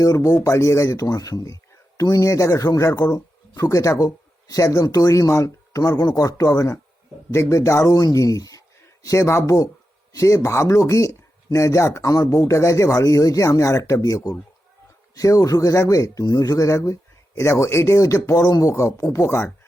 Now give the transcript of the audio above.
ওর বউ পালিয়ে গেছে তোমার সঙ্গে, তুমি নিয়ে তাকে সংসার করো, সুখে থাকো। সে একদম তৈরি মাল, তোমার কোনো কষ্ট হবে না, দেখবে দারুণ জিনিস। সে ভাবলো কি না, যাক আমার বউটা গেছে ভালোই হয়েছে, আমি আর একটা বিয়ে করব। সেও সুখে থাকবে, তুমিও সুখে থাকবে। এ দেখো, এটাই হচ্ছে পরম উপকার।